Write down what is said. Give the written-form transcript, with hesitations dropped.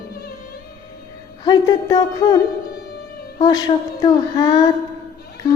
হয়তো তখন অশক্ত হাত।